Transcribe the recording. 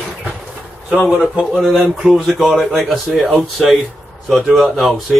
So I'm going to put one of them cloves of garlic, like I say, outside. So I'll do that now. See.